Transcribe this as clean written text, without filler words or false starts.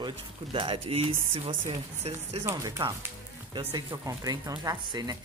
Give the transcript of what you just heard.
Dificuldade. E se vocês vão ver, calma. Eu sei que eu comprei, então já sei, né?